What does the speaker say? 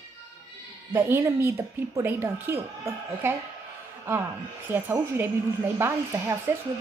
The enemy, the people they done killed, okay? See, I told you they be losing their bodies to have sex with.